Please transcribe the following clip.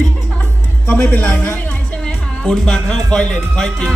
ก็ไม่เป็นไรฮะ ไม่เป็นไรใช่ไหมคะ บุญบานเฮ้าคอยเล่นคอยกิน